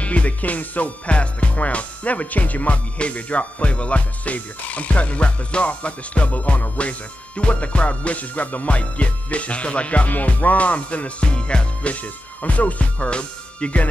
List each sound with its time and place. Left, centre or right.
0.0 s music: left